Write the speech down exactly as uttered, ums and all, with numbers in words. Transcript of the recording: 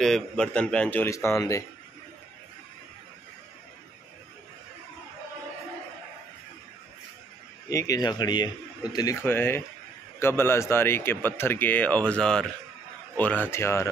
बर्तन पैन चोलिस्तान दे। ये कैसा खड़ी है, उत्ते लिखा है कबल अज़ तारीख के पत्थर के औजार और हथियार।